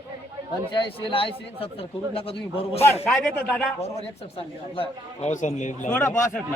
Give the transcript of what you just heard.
85, 80, 70 करूच नका तुम्ही, बरोबर. बर, काय देतो दादा? बरोबर 61 सांगितलं. सोडा 62.